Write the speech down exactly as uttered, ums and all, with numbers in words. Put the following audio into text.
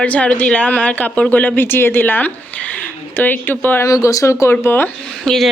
ঝাড়ু দিলাম আর কাপড়গুলো ভিজিয়ে দিলাম। তো একটু পর আমি গোসল করব। গিজার।